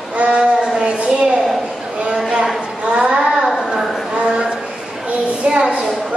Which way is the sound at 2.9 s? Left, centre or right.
Right.